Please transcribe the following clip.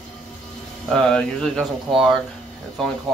Usually doesn't clog. It's only clogged.